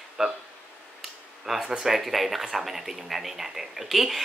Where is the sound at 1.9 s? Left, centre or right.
Centre.